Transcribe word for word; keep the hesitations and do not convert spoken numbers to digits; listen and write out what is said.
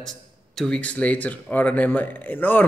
Two weeks later are an enormous.